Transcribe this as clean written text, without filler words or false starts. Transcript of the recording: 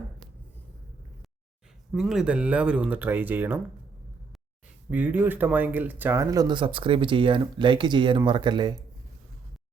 നിങ്ങളിതെല്ലാവരും ഒന്ന് ട്രൈ ചെയ്യണം. വീഡിയോ ഇഷ്ടമായെങ്കിൽ ചാനൽ ഒന്ന് സബ്സ്ക്രൈബ് ചെയ്യാനും ലൈക്ക് ചെയ്യാനും മറക്കല്ലേ.